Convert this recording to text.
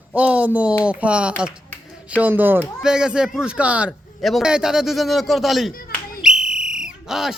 ও no, first, সুন্দর পেয়ে গেছে পুরস্কার। এবং এই তাদের দুজনের করতালি।